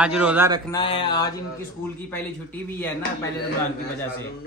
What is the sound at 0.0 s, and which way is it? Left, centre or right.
Speech, centre.